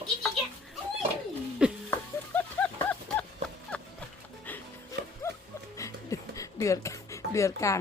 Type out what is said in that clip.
กินอีกอ่ะ เดือด เดือดกลาง